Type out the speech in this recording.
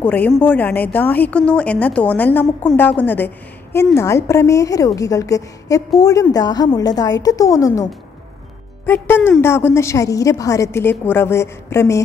കുറയുമ്പോഴാണ് ദാഹിക്കുന്നു എന്ന തോന്നൽ നമുക്കുണ്ടാകുന്നത്. എന്നാൽ പ്രമേഹ രോഗികൾക്ക് എപ്പോഴും ദാഹമുള്ളതായിട്ട് തോന്നുന്നു. പെട്ടെന്നുണ്ടാകുന്ന ശരീരഭാരത്തിലെ കുറവ് പ്രമേഹ